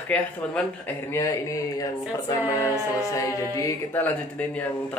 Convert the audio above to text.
Oke ya teman-teman, akhirnya ini yang pertama selesai. Jadi kita lanjutin yang